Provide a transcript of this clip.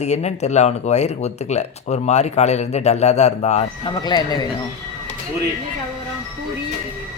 என்னன்னு தெரியல, அவனுக்கு வயிறுக்கு ஒத்துக்கல. ஒரு மாதிரி காலையிலேருந்தே டல்லாக தான் இருந்தான். நமக்கெல்லாம் என்ன வேணும்? பூரி. பூரி.